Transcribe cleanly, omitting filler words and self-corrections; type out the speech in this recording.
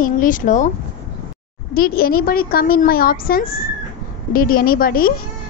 ఇంగ్లీష్లో, Did anybody come in my absence? Did anybody